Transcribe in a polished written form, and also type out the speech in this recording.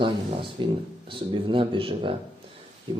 Нас, Він собі в небі живе. І